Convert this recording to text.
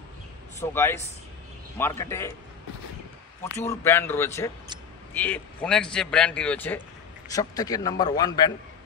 So guys, মার্কেটে প্রচুর brand রয়েছে। এই ফোনেক্স যে ব্র্যান্ডটি রয়েছে সব থেকে নাম্বার 1 ব্র্যান্ড।